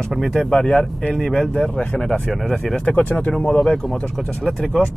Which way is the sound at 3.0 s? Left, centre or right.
Left.